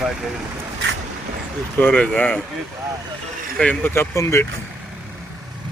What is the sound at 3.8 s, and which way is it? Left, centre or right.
Speech, left.